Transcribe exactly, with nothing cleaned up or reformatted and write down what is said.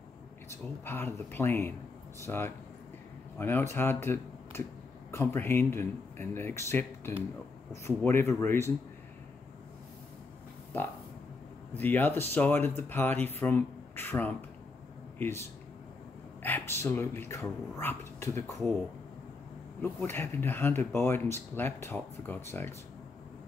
It's all part of the plan. So I know it's hard to, to comprehend and, and accept, and for whatever reason, but the other side of the party from Trump is absolutely corrupt to the core. Look what happened to Hunter Biden's laptop, for God's sakes.